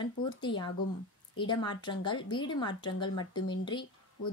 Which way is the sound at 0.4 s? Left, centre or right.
Centre.